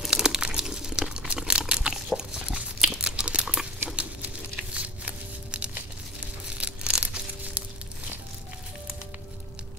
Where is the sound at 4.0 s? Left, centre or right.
Right.